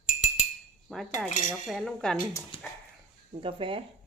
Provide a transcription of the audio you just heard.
มาจ้ากินกาแฟนำกัน กินกาแฟ